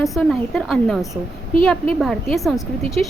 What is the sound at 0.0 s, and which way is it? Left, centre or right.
Speech, centre.